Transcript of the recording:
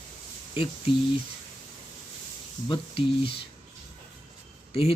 31, 32,